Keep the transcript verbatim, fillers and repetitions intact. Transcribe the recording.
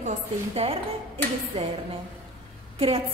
Coste interne ed esterne. Creazione.